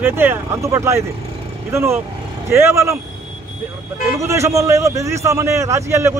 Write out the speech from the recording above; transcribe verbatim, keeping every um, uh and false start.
అయితే అందుబాటులో ఇది ఇతను కేవలం తెలుగుదేశం వల్ల ఏదో బెదిరిస్తామనే రాజకీయాల్లోకి.